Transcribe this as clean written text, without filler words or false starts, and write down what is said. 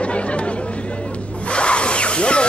يلا.